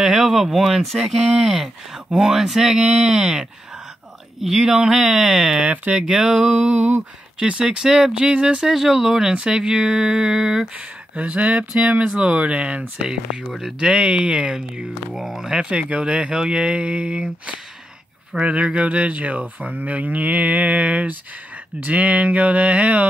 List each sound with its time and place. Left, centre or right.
0.0 s speech: centre
4.4 s speech: centre
5.6 s speech: right
6.0 s speech: centre
6.6 s speech: right
8.6 s speech: centre
9.3 s speech: centre
10.8 s speech: right
15.1 s speech: centre
15.6 s speech: right